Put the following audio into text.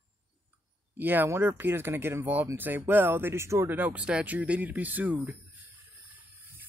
Yeah, I wonder if PETA's gonna get involved and say, well, they destroyed an elk statue, they need to be sued.